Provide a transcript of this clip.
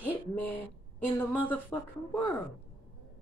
Hitman in the motherfucking world.